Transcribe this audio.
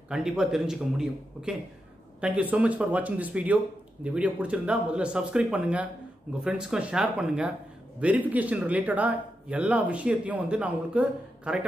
கண்டிப்பாக தெரிஞ்சுக்க முடியும். Okay, thank you so much for வாட்சிங் this video. இந்த வீடியோ பிடிச்சிருந்தா முதல்ல சப்ஸ்கிரைப் பண்ணுங்கள், உங்கள் ஃப்ரெண்ட்ஸ்க்கும் ஷேர் பண்ணுங்கள். வெரிஃபிகேஷன் ரிலேட்டடாக எல்லா விஷயத்தையும் வந்து நான் உங்களுக்கு கரெக்டாக.